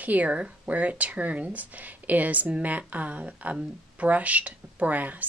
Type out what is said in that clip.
Here, where it turns, is brushed brass.